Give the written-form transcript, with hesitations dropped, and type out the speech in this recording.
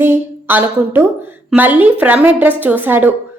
అనుకుంటూ మళ్ళీ from address చూశాడు.